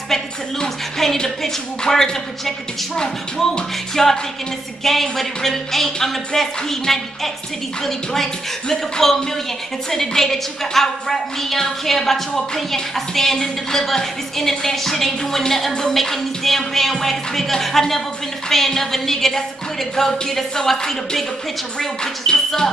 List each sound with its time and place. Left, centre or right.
1.0 s a woman's voice: centre